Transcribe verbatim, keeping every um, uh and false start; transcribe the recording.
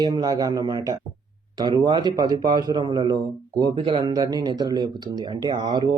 లాగా అన్నమాట. తరువాతి పది పాశురములలో గోపికలందరినీ నిద్రలేపుతుంది. అంటే ఆరు.